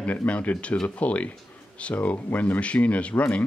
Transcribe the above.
Mounted to the pulley. So when the machine is running,